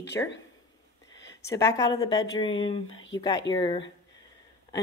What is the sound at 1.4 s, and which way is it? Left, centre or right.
Speech, centre.